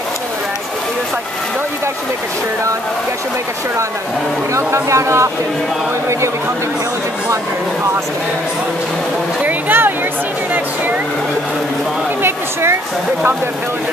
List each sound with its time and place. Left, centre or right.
4.6 s speech: right
9.4 s speech: right
12.2 s speech: right